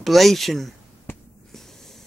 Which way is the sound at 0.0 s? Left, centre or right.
Centre.